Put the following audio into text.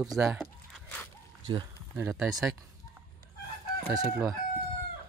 Da chưa? Đây là tay sách loa.